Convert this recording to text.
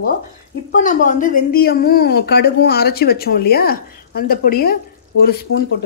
இப்போ நம்ம வந்து வெந்தயமும் கடுகும் அரைச்சி வச்சோம் இல்லையா, அந்த பொடியை ஒரு ஸ்பூன் போட்டு.